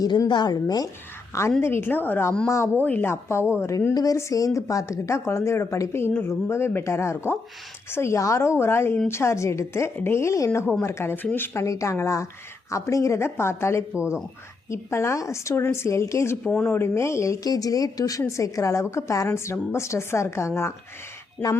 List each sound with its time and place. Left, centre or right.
0.0 s speech: left
1.3 s a woman's voice: left
1.6 s a woman's voice: left
3.1 s a woman's voice: left
4.2 s a woman's voice: left
11.1 s a woman's voice: left
11.5 s a woman's voice: left
13.9 s speech: centre
14.7 s a woman's voice: left
16.4 s speech: centre
16.6 s speech: left
18.3 s a woman's voice: left
21.4 s a woman's voice: left